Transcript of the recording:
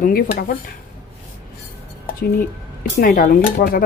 दूंगी फटाफट। चीनी इतना ही डालूंगी, बहुत ज़्यादा।